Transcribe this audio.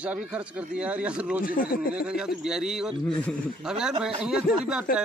भी खर्च कर दिया यार, या तो रोज या तो बिहारी और अब यार ये थोड़ी बात।